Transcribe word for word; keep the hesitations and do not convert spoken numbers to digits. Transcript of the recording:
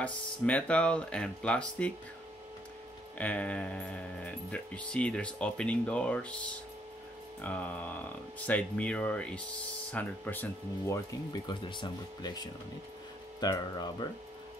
Metal and plastic, and there, you see there's opening doors. Uh, side mirror is hundred percent working because there's some reflection on it. Tire rubber.